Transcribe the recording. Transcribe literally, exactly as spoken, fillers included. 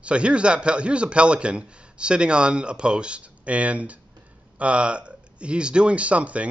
So here's that. Here's a pelican sitting on a post, and uh, he's doing something.